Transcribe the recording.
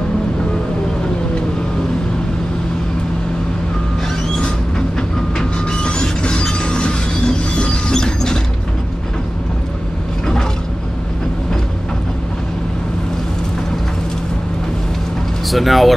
So now what